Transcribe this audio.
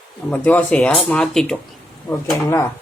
நம்ம தோசையாக மாற்றிட்டோம். ஓகேங்களா?